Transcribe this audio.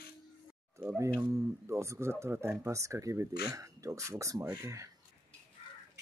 तो अभी हम दोस्तों के साथ थोड़ा टाइम पास करके बैठेगा, जोक्स वोक्स मार के।